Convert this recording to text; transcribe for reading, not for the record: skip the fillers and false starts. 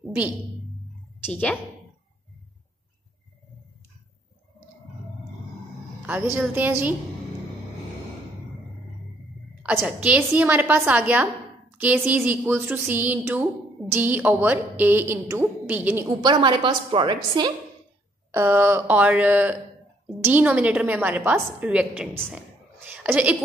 B। ठीक है, आगे चलते हैं जी। अच्छा, Kc हमारे पास आ गया, Kc is equals to C into D over A into B, यानी ऊपर हमारे पास प्रोडक्ट्स हैं और डिनोमिनेटर में हमारे पास रिएक्टेंट्स हैं। अच्छा, एक।